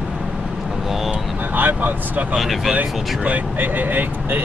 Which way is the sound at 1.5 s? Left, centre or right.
Right.